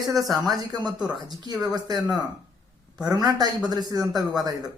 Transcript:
ದೇಶದ ಸಾಮಾಜಿಕ ಮತ್ತು ರಾಜಕೀಯ ವ್ಯವಸ್ಥೆಯನ್ನು ಪರ್ಮನೆಂಟ್ ಆಗಿ ಬದಲಿಸಿದಂಥ ವಿವಾದ ಇದು.